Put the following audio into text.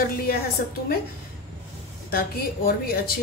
कर लिया है सत्तू में, ताकि और भी अच्छी।